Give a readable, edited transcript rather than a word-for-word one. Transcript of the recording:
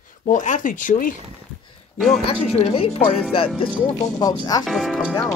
Well, actually, Chewy, the main part is that this golden Funko Pop is actually supposed to come down.